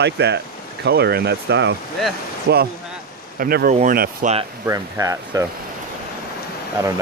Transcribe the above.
Like that color and that style. Yeah. Well, cool hat. I've never worn a flat brimmed hat, so I don't know.